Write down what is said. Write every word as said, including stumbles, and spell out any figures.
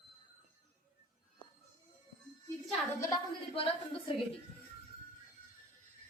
ती तिच्या हातातलं टाकून देते परत आणि दुसरं घेते.